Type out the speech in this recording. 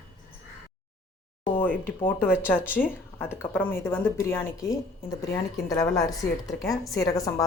So இப்படி போட்டு வச்சாச்சு. அதுக்கப்புறம் இது வந்து பிரியாணிக்கு, இந்த பிரியாணிக்கு இந்த லெவலில் அரிசி எடுத்திருக்கேன். சீரக சம்பா.